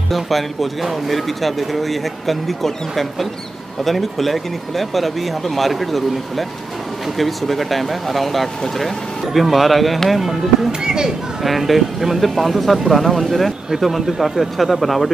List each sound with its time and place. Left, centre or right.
0.1 s speech: centre
10.7 s speech: right
11.4 s speech: centre